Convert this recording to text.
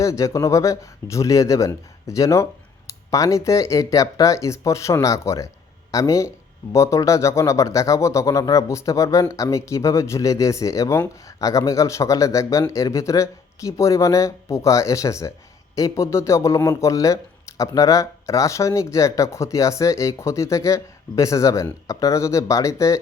যে কোনোভাবে ঝুলিয়ে দেবেন, যেন পানিতে এই ট্যাপটা স্পর্শ না করে। আমি বোতলটা যখন আবার দেখাবো তখন আপনারা বুঝতে পারবেন আমি কিভাবে ঝুলিয়ে দিয়েছি এবং আগামীকাল সকালে দেখবেন এর ভিতরে কি পরিমাণে পোকা এসেছে। এই পদ্ধতি অবলম্বন করলে আপনারা রাসায়নিক যে একটা ক্ষতি আছে এই ক্ষতি থেকে বেঁচে যাবেন। আপনারা যদি বাড়িতে।